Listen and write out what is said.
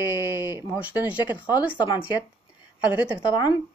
ما هوش لون الجاكيت خالص. طبعا سيادة حضرتك طبعا.